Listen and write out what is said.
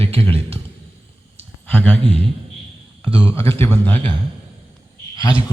ರೆಕ್ಕೆಗಳಿತ್ತು. ಹಾಗಾಗಿ ಅದು ಅಗತ್ಯ ಬಂದಾಗ ಹಾರಿಕೊಂಡು.